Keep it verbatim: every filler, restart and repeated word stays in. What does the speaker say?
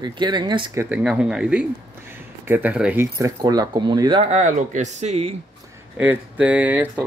Que quieren es que tengas un I D, que te registres con la comunidad. Ah, lo que sí, este, esto.